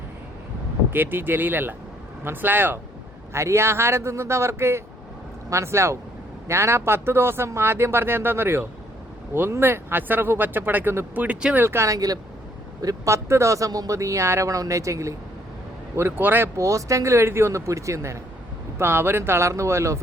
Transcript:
KT ജലീലല്ല. മനസ്സിലായോ? അരിയാഹാരം തിന്നുന്നവർക്ക് മനസ്സിലാവും. ഞാൻ ആ 10 ദിവസം ആദ്യം പറഞ്ഞ എന്താണെന്നറിയോ? ഒന്ന് അഷ്റഫ് പച്ചപ്പടയ്ക്കൊന്ന് പിടിച്ചു നിൽക്കാനെങ്കിലും ഒരു 10 ദിവസം മുമ്പ് നീ ആരോപണം ഉന്നയിച്ചെങ്കിൽ ഒരു കുറേ പോസ്റ്റെങ്കിലും എഴുതി ഒന്ന് പിടിച്ചു നിന്നേനെ. ഇപ്പം അവരും തളർന്നു പോയല്ലോ.